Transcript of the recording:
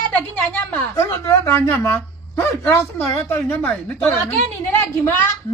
Enda nginya nyama. Ĩno ndĩrenda nyama. Ĩracama ĩtarĩ nyama ĩ. Nĩ ta Ndũgakĩninĩre ngima.